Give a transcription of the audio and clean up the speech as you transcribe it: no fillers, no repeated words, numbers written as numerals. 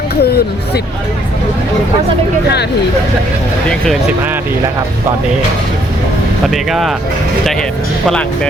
คืน15 นาที เที่ยงคืน 15นาทีแล้วครับ ตอนนี้ก็จะเห็นฝรั่งเดิน